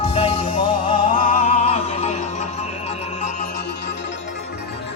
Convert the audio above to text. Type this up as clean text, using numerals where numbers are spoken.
ได้อยู่บ่แม่เลี้ยง